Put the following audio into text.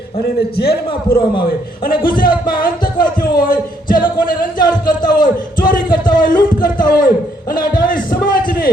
અને એને જેલમાં પૂરવામાં આવે. અને ગુજરાતમાં આતંકવાદીઓ હોય, જે લોકોને રંજાડ કરતા હોય, ચોરી કરતા હોય, લૂંટ કરતા હોય અને અડાણી સમાજને.